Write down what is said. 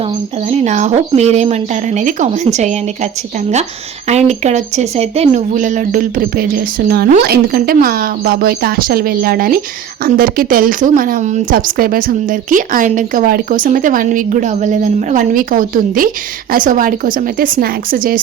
ఉంటుందని నా హోప్. మీరేమంటారు అనేది కామెంట్ చేయండి ఖచ్చితంగా. అండ్ ఇక్కడ వచ్చేసి అయితే నువ్వుల లడ్డూలు ప్రిపేర్ చేస్తున్నాను. ఎందుకంటే మా బాబు అయితే హాస్టల్ వెళ్ళాడని అందరికీ తెలుసు, మనం సబ్స్క్రైబర్స్ అందరికీ. అండ్ ఇంకా వాడి కోసం అయితే 1 వీక్ కూడా అవ్వలేదన్నమాట, 1 వీక్ అవుతుంది. సో వాడి కోసం అయితే స్నాక్స్.